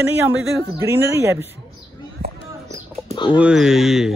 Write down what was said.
नहीं, हम इधर ग्रीनरी है पीछे। ओए।